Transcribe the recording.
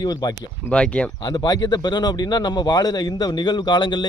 ஒரு பாக்கியம். பாக்கியம். அந்த பாக்கியத்தை பெறணும் அப்படின்னா நம்ம வாழுற இந்த நிகழ்வு காலங்களில்.